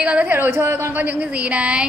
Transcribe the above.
Con giới thiệu đồ chơi con có những cái gì này?